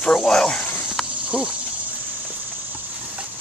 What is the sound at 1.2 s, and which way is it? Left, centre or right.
Cricket, right.